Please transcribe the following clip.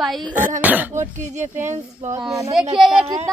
और हमें सपोर्ट कीजिए फ्रेंड्स, बहुत मेहनत देखिए ये कितना।